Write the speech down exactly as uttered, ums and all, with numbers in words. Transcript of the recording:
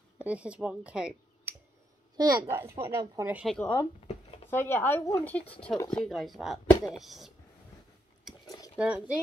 And this is one coat. So yeah, that's what nail polish I got on. So yeah, I wanted to talk to you guys about this. Now,